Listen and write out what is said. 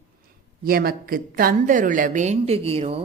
எமக்கு தந்தருள வேண்டுகிறோம்.